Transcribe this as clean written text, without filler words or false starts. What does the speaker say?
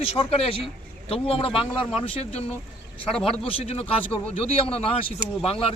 সরকারে আসি তবুও আমরা বাংলার মানুষের জন্য, সারা ভারতবর্ষের জন্য কাজ করব। যদি আমরা না আসি তবু বাংলার।